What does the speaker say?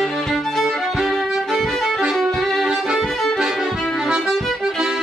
(no speech)